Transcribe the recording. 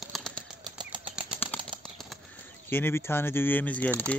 Yeni bir tane de üyemiz geldi.